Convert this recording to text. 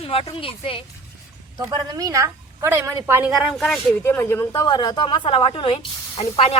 वाटून घ्यायचंय. तोपर्यंत मी ना कढईमध्ये पाणी गरम करायला ठेवते, म्हणजे मग तवर तो मसाला वाटून होईल आणि पाणी.